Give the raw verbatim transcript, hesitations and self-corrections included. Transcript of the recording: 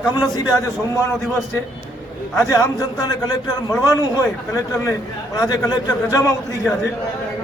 કમનસીબે આજે સોમવારનો દિવસ છે. આજે આમ જનતાને કલેક્ટર મળવાનું હોય કલેક્ટરને, પણ આજે કલેક્ટર રજામાં ઉતરી ગયા છે.